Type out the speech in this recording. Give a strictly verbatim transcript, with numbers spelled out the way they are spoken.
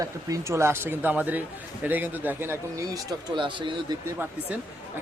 একটা প্রিন্ট চলে আসছে কিন্তু আমাদের, এটা কিন্তু দেখেন একদম নিউ স্টক চলে আসছে কিন্তু, দেখতেই পারতেছেন।